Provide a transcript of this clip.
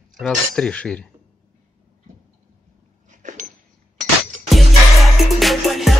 Раза в три шире.